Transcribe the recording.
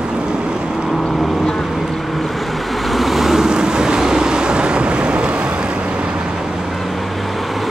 (no speech)